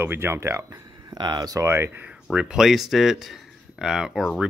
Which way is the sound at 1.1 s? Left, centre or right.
Right.